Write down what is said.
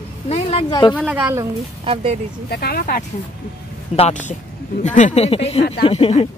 नहीं लग जाएगा, तो मैं लगा लूंगी, आप दे दीजिए। तो कामा काट दांत से।